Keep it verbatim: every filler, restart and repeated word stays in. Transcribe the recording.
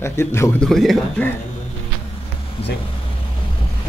A hit lo dawn.